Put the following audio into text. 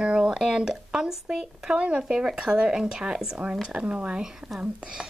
And honestly, probably my favorite color in cat is orange. I don't know why.